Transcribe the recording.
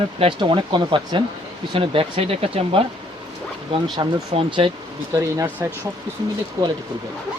প্রাইসটা অনেক কমে পাচ্ছেন। পিছনে ব্যাক সাইডে একটা চেম্বার এবং সামনে ফ্রন্ট সাইড, ভিতরে ইনার সাইড সব কিছু মিলে quality full bag.